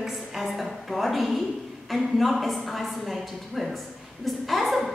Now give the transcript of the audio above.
As a body and not as isolated works. Because as a